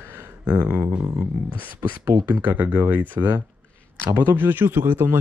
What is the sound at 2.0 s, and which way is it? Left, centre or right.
Speech, right.